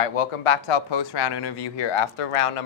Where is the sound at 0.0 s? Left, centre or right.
Left.